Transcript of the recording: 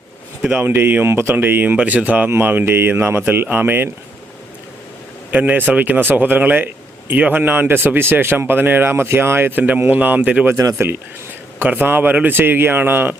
പിതാവിന്റെയും പുത്രന്റെയും പരിശുദ്ധാത്മാവിന്റെയും നാമത്തിൽ ആമേൻ. എന്നെ ശ്രവിക്കുന്ന സഹോദരങ്ങളെ, യോഹന്നാന്റെ സുവിശേഷം 17-ാം അധ്യായത്തിന്റെ 3-ാം തിരുവചനത്തിൽ കർത്താവ് അരുളി ചെയ്യുകയാണ്.